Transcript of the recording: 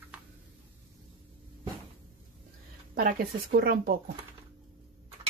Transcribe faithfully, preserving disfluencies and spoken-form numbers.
Para que se escurra un poco.